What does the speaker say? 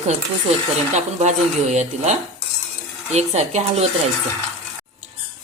खरपूस होतपर्यंत आपण भाजून घेऊया तिला. एकसारखे हलवत राहायचं.